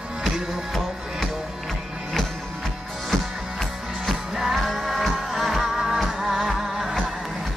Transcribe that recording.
Get up off of your knees. It's tonight.